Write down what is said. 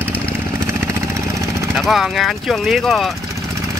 แล้วก็งานช่วงนี้ก็